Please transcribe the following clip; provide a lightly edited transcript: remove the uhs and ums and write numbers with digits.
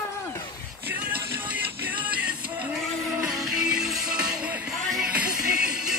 You don't know you're beautiful.